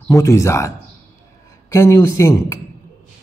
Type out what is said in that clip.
موته يزعل. Can you think؟